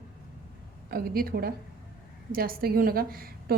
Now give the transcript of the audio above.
अगदी थोडा, जास्त घेऊ नका.